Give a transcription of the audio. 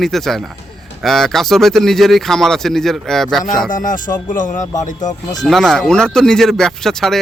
নিতে চায় না। কাউসার ভাই তো নিজেরই খামার আছে, নিজের ব্যবসা। দানা সবগুলো ওনার বাড়িতে কোনো না না, ওনার তো নিজের ব্যবসা ছাড়ে।